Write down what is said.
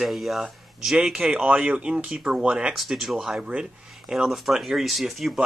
A JK Audio Innkeeper 1X digital hybrid, and on the front here you see a few